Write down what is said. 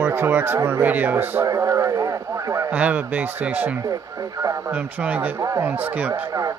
More coax for my radios. I have a base station, but I'm trying to get on Skip.